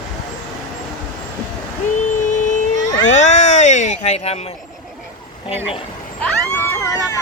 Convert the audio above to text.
เฮ้ย ใครทำอะใครเนี่ย